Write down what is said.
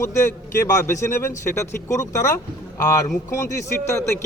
মধ্যে কে বা বেছে নেবেন সেটা ঠিক করুক তারা, আর মুখ্যমন্ত্রীর সিটটাতে।